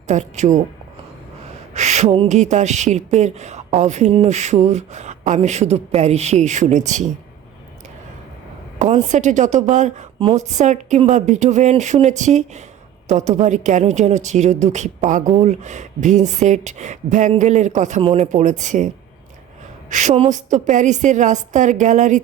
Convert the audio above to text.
তার চোখ। সঙ্গীত আর শিল্পের অভিন্ন সুর আমি শুধু প্যারিসেই শুনেছি। কনসার্টে যতবার মোৎসার্ট কিংবা বিটোভেন শুনেছি, ততবারই কেন যেন চিরদুঃখী পাগল ভিনসেন্ট ভ্যাঙ্গেলের কথা মনে পড়েছে। সমস্ত প্যারিসের রাস্তার গ্যালারি।